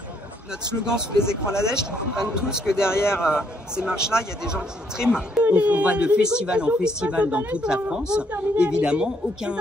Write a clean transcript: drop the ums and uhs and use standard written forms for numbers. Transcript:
Notre slogan sous les écrans La Dèche, qu'ils comprennent tous que derrière ces marches-là, il y a des gens qui triment. On va de festival en festival dans toute la France. Évidemment, aucun.